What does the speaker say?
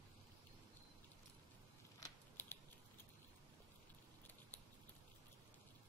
(no speech)